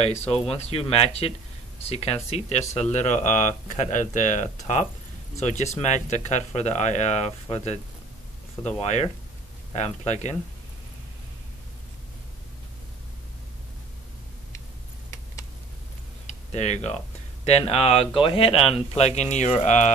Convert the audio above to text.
So once you match it, as you can see, there's a little cut at the top. So just match the cut for the wire and plug in. There you go. Then go ahead and plug in your